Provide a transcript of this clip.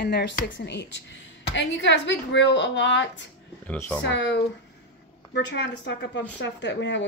And there's 6 in each. And you guys, we grill a lot in the summer. So we're trying to stock up on stuff that we know.